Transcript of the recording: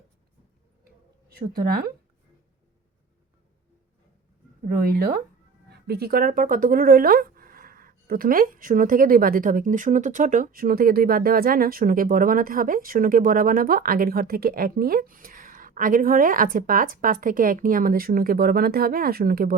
সুতরাং রইল, বিক্রি করার পর কতগুলো রইল? প্রথমে 0 থেকে 2 বাদ দিতে হবে, কিন্তু 0 তো ছোট, 0 থেকে 2 বাদ দেওয়া যায় না, শূন্যকে বড় বানাতে হবে। শূন্যকে বড় বানাবো আগের ঘর থেকে 1 নিয়ে। আগের ঘরে আছে 5, 5 থেকে 1 নিয়ে আমাদের শূন্যকে বড় বানাতে হবে, আর শূন্যকে বড়